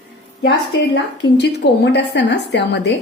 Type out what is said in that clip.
या स्टेजला किंचित कोमट असतानाच त्यामध्ये